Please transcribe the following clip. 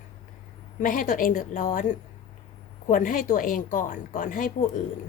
ไม่ให้ตนเองเดือดร้อน ควรให้ตัวเองก่อนก่อนให้ผู้อื่น